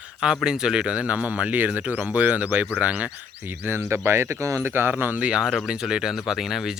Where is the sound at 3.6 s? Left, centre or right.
Right.